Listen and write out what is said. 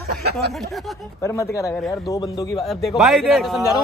पर मत करा कर यार, दो बंदों की बात। अब देखो भाई, देख। समझा रहा हूँ।